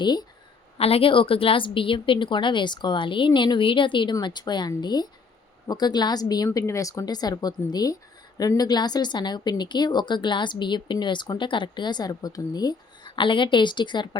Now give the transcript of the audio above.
అలాగే ఒక గ్లాస్ బియ్యం పిండి కూడా వేసుకోవాలి. నేను వీడియో తీయడం మర్చిపోయా అండి. ఒక గ్లాస్ బియ్యం పిండి వేసుకుంటే సరిపోతుంది. 2 గ్లాసులు శనగపిండికి ఒక గ్లాస్ బియ్యం పిండి వేసుకుంటే కరెక్ట్గా సరిపోతుంది. అలాగే టేస్ట్కి సరిపడా.